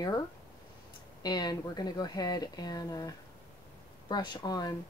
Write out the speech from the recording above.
Mirror, and we're going to go ahead and brush on.